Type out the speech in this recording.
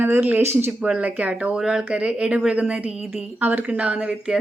റിലേഷൻഷിപ്പുകളിലൊക്കെ ആട്ടോ. ഓരോ ആൾക്കാർ ഇടപഴകുന്ന രീതി, അവർക്കുണ്ടാകുന്ന വ്യത്യാസം.